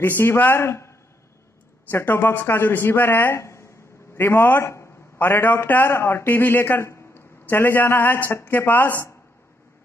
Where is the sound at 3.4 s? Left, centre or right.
Left.